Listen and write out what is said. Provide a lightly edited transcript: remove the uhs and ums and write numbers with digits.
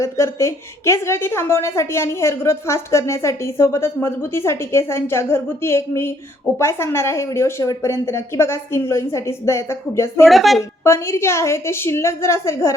करते. केस गळती थांबवण्यासाठी आणि hair growth fast करण्यासाठी, सोबतच मजबूतीसाठी केसांच्या घरगुती एक मी उपाय सांगणार आहे. व्हिडिओ शेवटपर्यंत नक्की बघा. स्किन ग्लोईंगसाठी सुद्धा याचा खूप जास्त थोडंफार. पनीर जे आहे ते शिल्लक जर असेल.